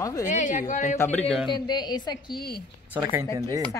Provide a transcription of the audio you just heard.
Uma vez, né, tia? Tem que tá brigando. Entender esse aqui. A senhora quer entender?